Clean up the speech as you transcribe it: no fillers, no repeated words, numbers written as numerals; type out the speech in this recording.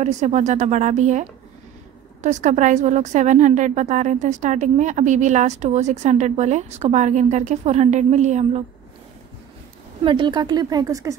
और इससे बहुत ज़्यादा बड़ा भी है। तो इसका प्राइस वो लोग 700 बता रहे थे स्टार्टिंग में, अभी भी लास्ट वो 600 बोले, उसको बार्गेन करके 400 में लिए हम लोग। मेटल का क्लिप है उसके।